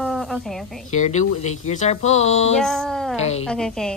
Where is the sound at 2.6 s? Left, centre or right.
Centre.